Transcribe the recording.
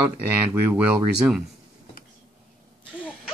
And we will resume.